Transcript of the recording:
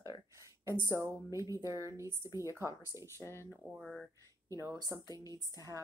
And so maybe there needs to be a conversation, or, you know, something needs to happen.